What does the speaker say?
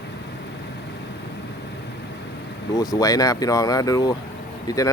ดูสวยนะครับพี่น้องนะดูพิจารณา